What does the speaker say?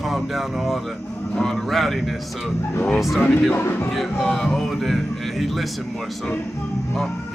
Calm down all the rowdiness. So he's starting to get older and he listened more. So.